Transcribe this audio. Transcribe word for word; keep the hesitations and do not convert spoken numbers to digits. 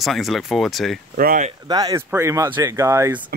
Something to look forward to. Right, that is pretty much it, guys.